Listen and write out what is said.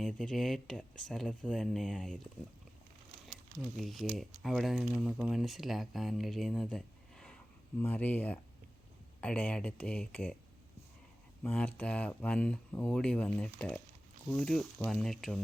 എതിരേറ്റ സ്ഥലത്ത് തന്നെയായിരുന്നു. നോക്കിക്കേ, അവിടെ നിന്ന് നമുക്ക് മനസ്സിലാക്കാൻ കഴിയുന്നത് മറിയയുടെ അടുത്തേക്ക് മാർത്ത ഓടി വന്നിട്ട് ഗുരു വന്നിട്ടുണ്ട്.